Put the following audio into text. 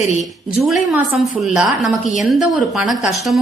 சரி, ஜூலை மாசம் ஃபுல்லா நமக்கு எந்த ஒரு பண கஷ்டமும்